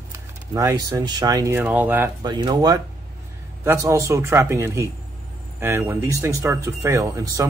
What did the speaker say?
Nice and shiny and all that. But you know what? That's also trapping in heat. And when these things start to fail, in some